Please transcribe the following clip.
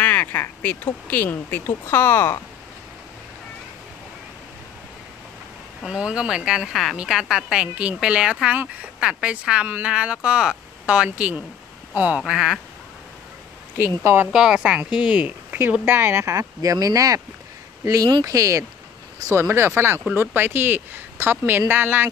ากค่ะ ติดทุกกิ่ง ติดทุกข้อ ตรงนู้นก็เหมือนกันค่ะ มีการตัดแต่งกิ่งไปแล้วทั้งตัดไปชำนะคะ แล้วก็ตอนกิ่งออกนะคะ กิ่งตอนก็สั่งพี่รุธได้นะคะ เดี๋ยวมีแนบ ลิงก์เพจ สวนมะเดื่อฝรั่งคุณรุธไว้ที่ top comment ด้านล่าง